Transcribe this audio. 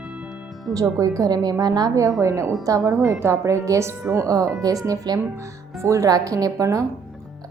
જો કોઈ ઘરે મહેમાન આવ્યા હોય ને ઉતાવળ હોય તો આપણે ગેસની ફ્લેમ ફૂલ રાખીને પણ.